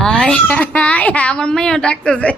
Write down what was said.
আমার মেয়েও ডাকতেছে।